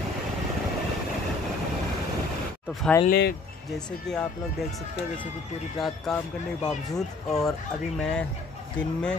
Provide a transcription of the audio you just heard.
तो फाइनली जैसे कि आप लोग देख सकते हैं, जैसे कि पूरी रात काम करने के बावजूद और अभी मैं दिन में।